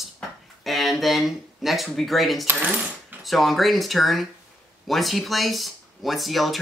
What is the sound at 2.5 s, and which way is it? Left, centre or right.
Coin, right.